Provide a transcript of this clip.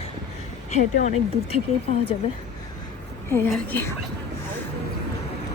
হেঁটে অনেক দূর থেকেই পাওয়া যাবে, এই আর কি।